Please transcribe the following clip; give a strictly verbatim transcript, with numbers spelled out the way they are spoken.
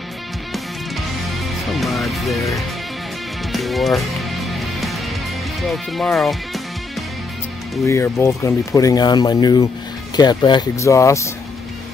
Some mods there. The door. So tomorrow we are both gonna be putting on my new catback exhaust.